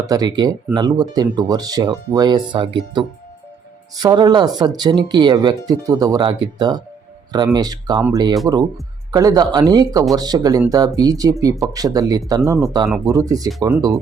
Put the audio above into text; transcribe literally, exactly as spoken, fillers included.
ಮೃತರಿಗೆ ನಲವತ್ತೆಂಟು ವರ್ಷ ವಯಸ್ಸಾಗಿತ್ತು. ಸರಳ ಸಜ್ಜನಿಕೆಯ ವ್ಯಕ್ತಿತ್ವದವರಾಗಿದ್ದ ರಮೇಶ್ ಕಾಂಬ್ಳೆಯವರು ಕಳೆದ ಅನೇಕ ವರ್ಷಗಳಿಂದ ಬಿಜೆಪಿ ಪಕ್ಷದಲ್ಲಿ ತನ್ನನ್ನು ತಾನು ಗುರುತಿಸಿಕೊಂಡು.